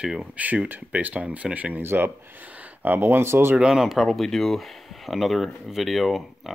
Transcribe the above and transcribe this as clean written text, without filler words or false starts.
to shoot based on finishing these up. But once those are done, I'll probably do another video.